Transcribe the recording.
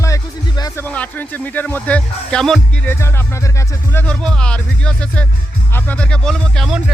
21 ইঞ্চি ব্যাস এবং 18 ইঞ্চি মিটের মধ্যে কেমন কি রেজাল্ট আপনাদের কাছে তুলে ধরবো, আর ভিডিও শেষে আপনাদেরকে বলবো কেমন।